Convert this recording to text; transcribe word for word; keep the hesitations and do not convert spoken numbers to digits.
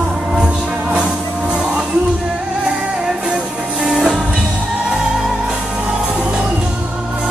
আশা। অদূরে দেখেছি।